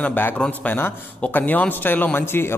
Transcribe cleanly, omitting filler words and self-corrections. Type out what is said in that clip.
backgrounds పైన ఒక neon స్టైల్లో మంచి